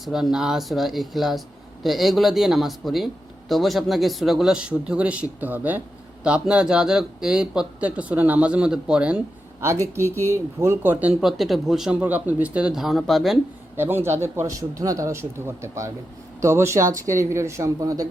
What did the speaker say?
সূরা নাস, সূরা ইখলাস, তো এগুলো দিয়ে নামাজ পড়ি। তো অবশ্যই আপনাকে সূরাগুলো শুদ্ধ করে শিখতে হবে। তো আপনারা যারা যারা এই প্রত্যেকটা সূরা নামাজের মধ্যে পড়েন, আগে কি কি ভুল করতেন প্রত্যেকটা ভুল সম্পর্কে আপনি বিস্তারিত ধারণা পাবেন এবং যাদের পড়া শুদ্ধ না তারাও শুদ্ধ করতে পারবেন। তো অবশ্যই আজকের এই ভিডিওটি সম্পূর্ণ দেখবেন।